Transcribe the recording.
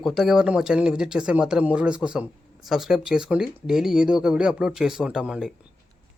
కొత్తగా ఎవరైనా మా ఛానల్ని విజిట్ చేస్తే మాత్రం మోర్ వీడియోస్ కోసం సబ్స్క్రైబ్ చేసుకోండి. డైలీ ఏదో ఒక వీడియో అప్లోడ్ చేస్తూ ఉంటామండి.